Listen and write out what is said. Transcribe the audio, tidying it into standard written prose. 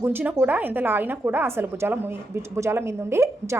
గుంజినా కూడా, ఎంత లాగినా కూడా అసలు భుజాల మీద నుండి.